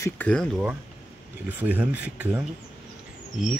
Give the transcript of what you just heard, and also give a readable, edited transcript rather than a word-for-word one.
Ficando, ó. Ele foi ramificando e